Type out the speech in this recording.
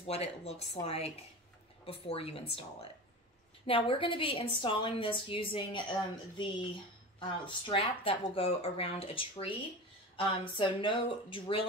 What it looks like before you install it. Now we're going to be installing this using the strap that will go around a tree. So no drilling.